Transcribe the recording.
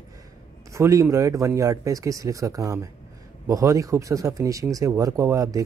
Fully embroidered 1 yard पे इसकी sleeves का काम है। बहुत ही खूबसूरत सा फिनिशिंग से वर्क हुआ है, आप देख।